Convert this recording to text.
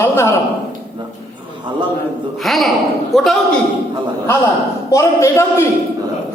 না হারাম? না, হালাল কিন্তু। হালাল। ওটাও কি হালাল। হালাল। পরে এটাও কি?